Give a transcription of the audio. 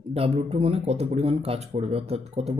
W2 মানে কত পরিমাণ কাজ করবে, অর্থাৎ কত।